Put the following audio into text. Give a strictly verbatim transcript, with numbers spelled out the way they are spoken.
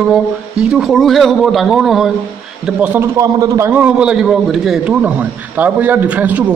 হ'ব? ইটো সৰুহে হ'ব, ডাঙৰ নহয়। এতিয়া প্ৰশ্নটোত কোৱা মতেতো ডাঙৰ হ'ব লাগিব, গতিকে এইটোও নহয়। তাৰোপৰি ইয়াৰ ডিফাৰেঞ্চটো।